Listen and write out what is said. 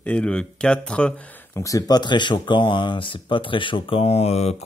Et le 4. Donc c'est pas très choquant, hein, c'est pas très choquant.